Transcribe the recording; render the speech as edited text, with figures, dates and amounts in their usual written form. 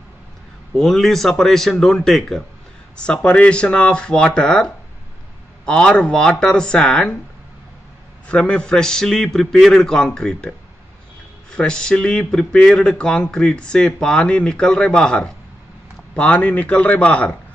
Only separation don't take. Separation of water or water sand from a freshly prepared concrete. Freshly prepared concrete से पानी निकल रहे बाहर, पानी निकल रहे बाहर।